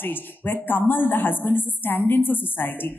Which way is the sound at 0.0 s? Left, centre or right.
Left.